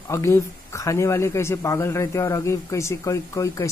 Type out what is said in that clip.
Agave खाने वाले कैसे पागल रहते हैं और अगेव कैसे कोई कोई कैसे।